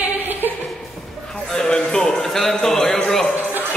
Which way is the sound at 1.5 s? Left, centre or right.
Centre.